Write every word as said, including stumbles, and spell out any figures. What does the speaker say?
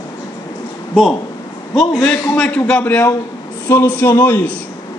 Bom, vamos ver como é que o Gabriel solucionou isso.